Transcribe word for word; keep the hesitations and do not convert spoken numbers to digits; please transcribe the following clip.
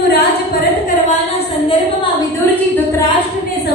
રાજ પરત કરવાના સંદર્ભમાં વિદુરજી ધૃતરાષ્ટ્રને.